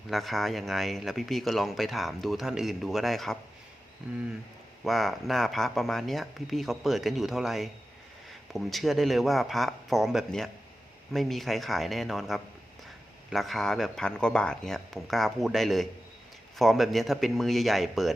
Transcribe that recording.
ราคายังไง แล้วพี่ๆก็ลองไปถามดูท่านอื่นดูก็ได้ครับ ว่าหน้าพระประมาณเนี้ย พี่ๆเขาเปิดกันอยู่เท่าไหร่ ผมเชื่อได้เลยว่าพระฟอร์มแบบเนี้ย ไม่มีใครขายแน่นอนครับ ราคาแบบพันกว่าบาทเนี้ย ผมกล้าพูดได้เลย ฟอร์มแบบเนี้ยถ้าเป็นมือใหญ่ๆเปิด